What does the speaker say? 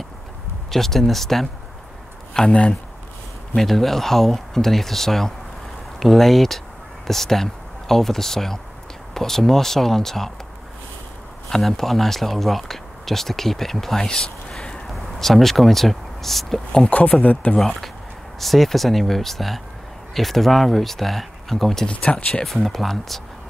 Just in the stem, and then made a little hole underneath the soil, laid the stem over the soil, put some more soil on top, and then put a nice little rock just to keep it in place. So I'm just going to uncover the rock, see if there's any roots there. If there are roots there, I'm going to detach it from the plant.